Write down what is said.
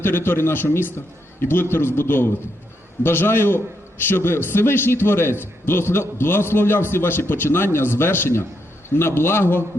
Території нашого міста і будете розбудовувати. Бажаю, щоб Всевишній Творець благословляв всі ваші починання, звершення на благо.